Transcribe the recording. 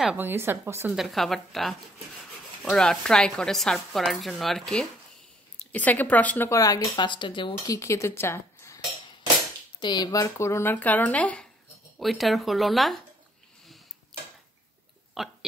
এবং ইসার পছন্দের খাবারটা ওরা ট্রাই করে সার্ভ করার জন্য আর কি। ইসাকে প্রশ্ন করা আগে ফার্স্টে যে ও কি খেতে চায়। তো এবার করোনার কারণে ওইটার হলো না।